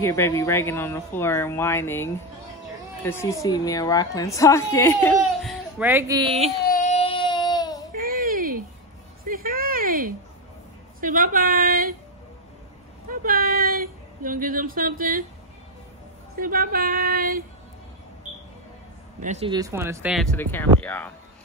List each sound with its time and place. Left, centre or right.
0.0 s a woman's voice: centre
3.1 s a woman's voice: centre
6.6 s baby cry: left
7.9 s a sound: right
11.0 s a woman's voice: right
13.1 s a sound: right
16.3 s speech: right
19.2 s speech: right; by 21.1 s centre